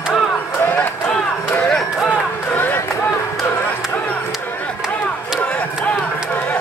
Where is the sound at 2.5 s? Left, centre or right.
Left.